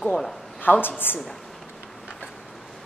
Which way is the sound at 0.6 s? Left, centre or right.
Left.